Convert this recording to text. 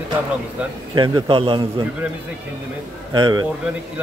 Tarlamızdan. Kendi tarlanızın. Gübremiz de kendimin. Evet. Organik.